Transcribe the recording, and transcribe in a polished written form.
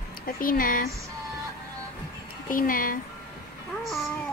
Athena. Athena. Hi.